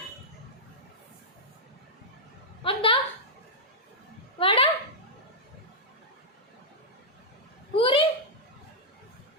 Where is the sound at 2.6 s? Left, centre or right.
Left.